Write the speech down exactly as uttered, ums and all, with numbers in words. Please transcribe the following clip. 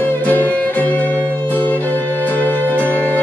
(no speech)